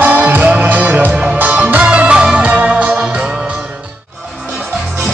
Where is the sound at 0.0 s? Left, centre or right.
Right.